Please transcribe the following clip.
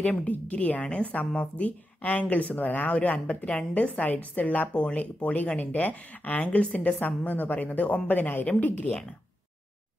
ഡിഗ്രിയാണ് some of the angles എന്ന് പറയുന്നത്. ആ ഒരു 52 സൈഡ്സ് ഉള്ള പോളിഗണിന്റെ ആംഗിൾസിന്റെ സം എന്ന് പറയുന്നത് 9000 ഡിഗ്രിയാണ്.